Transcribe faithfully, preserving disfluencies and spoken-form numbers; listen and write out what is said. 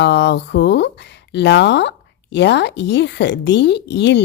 அல்லாஹு லா ய இஹ் தி இல்.